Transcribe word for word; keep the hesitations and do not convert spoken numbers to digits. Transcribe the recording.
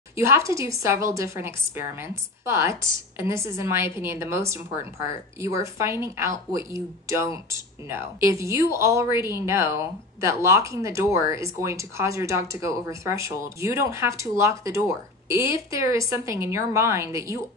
You have to do several different experiments, but, and this is in my opinion the most important part, you are finding out what you don't know. If you already know that locking the door is going to cause your dog to go over threshold, you don't have to lock the door. If there is something in your mind that you